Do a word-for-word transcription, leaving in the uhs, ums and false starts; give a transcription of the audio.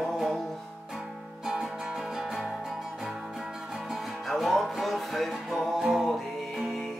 I want perfect body.